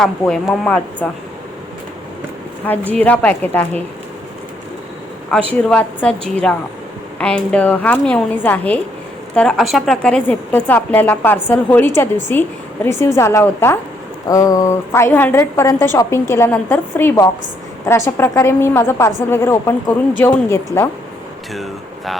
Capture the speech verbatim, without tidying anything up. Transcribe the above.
Shampoo आहे मम्माअर्थचा. हा जिरा packet आहे, आशीर्वादचा जिरा अँड हा मेयोनीज आहे. तर अशा प्रकारे झेप्टोचा आपल्याला पार्सल होळीच्या दिवशी रिसीव झाला होता. फाईव्ह हंड्रेडपर्यंत शॉपिंग केल्यानंतर फ्री बॉक्स. तर अशा प्रकारे मी माझं पार्सल वगैरे ओपन करून जेवून घेतलं. Two.